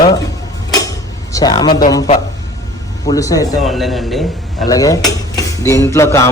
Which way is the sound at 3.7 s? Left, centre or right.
Centre.